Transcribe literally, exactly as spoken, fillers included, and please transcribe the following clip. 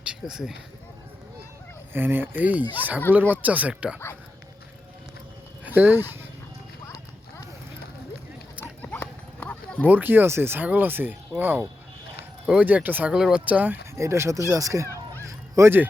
ঠিক আছে। এখানে এই ছাগলের বাচ্চা আছে একটা, এই বরকি আছে, ছাগল আছে। ওয়াও, ওই যে একটা ছাগলের বাচ্চা, এটার সাথে যে আজকে ওই যে।